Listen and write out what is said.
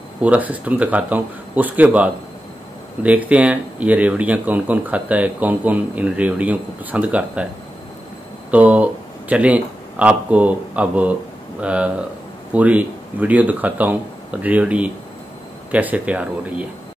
पूरा सिस्टम दिखाता हूँ। उसके बाद देखते हैं ये रेवड़ियाँ कौन कौन खाता है, कौन कौन इन रेवड़ियों को पसंद करता है। तो चलें आपको अब पूरी वीडियो दिखाता हूँ रेवड़ी कैसे तैयार हो रही है।